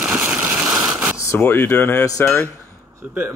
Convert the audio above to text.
So what are you doing here, Ceri? It's a bit of